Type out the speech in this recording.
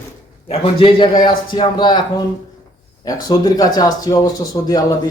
এখন যে জায়গায় আসছি আমরা, এখন এক সৌদির কাছে আসছি। অবশ্য সৌদি আল্লাহ।